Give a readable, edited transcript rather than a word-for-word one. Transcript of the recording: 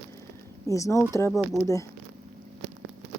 І знов треба буде.